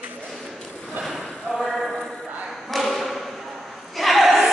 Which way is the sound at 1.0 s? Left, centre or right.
Centre.